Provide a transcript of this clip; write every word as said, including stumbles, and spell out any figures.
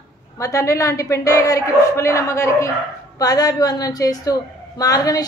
మా తండ్రి లాంటి పెంటయ్య గారికి, పుష్పలీలమ్మ గారికి పాదాభివందనం చేస్తూ మా ఆర్గనైజేషన్.